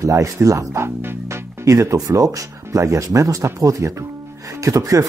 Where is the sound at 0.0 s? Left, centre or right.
Right.